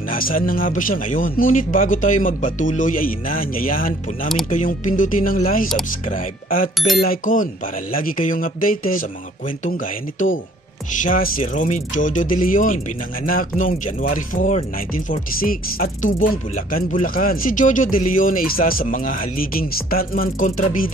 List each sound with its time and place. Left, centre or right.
0.1 s speech: left